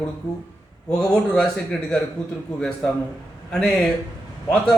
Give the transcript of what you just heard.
కొడుకు, ఒక ఓటు రాజశేఖర రెడ్డి గారి కూతురుకు వేస్తాము అనే.